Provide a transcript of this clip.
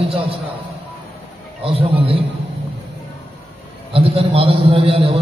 అవసరం ఉంది. అందుకని మాదక ద్రవ్యాలు ఎవరు